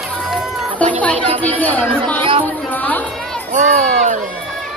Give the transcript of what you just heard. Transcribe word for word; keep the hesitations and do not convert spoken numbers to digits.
Tempat ketiga, Rumah Putra. Oh.